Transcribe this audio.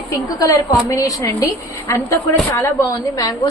Pink colour combination అండి. అంతా కూడా చాలా బాగుంది. మ్యాంగో.